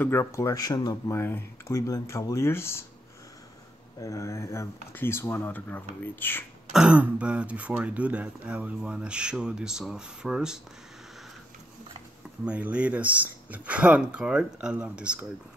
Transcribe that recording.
Autograph collection of my Cleveland Cavaliers. I have at least one autograph of each. But before I do that, I will want to show this off first. My latest LeBron card. I love this card.